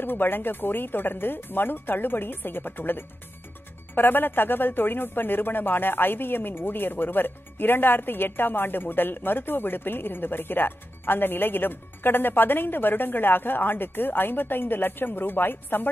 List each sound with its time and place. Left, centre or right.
0.0 s speech: left